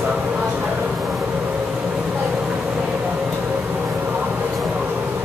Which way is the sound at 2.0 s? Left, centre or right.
Centre.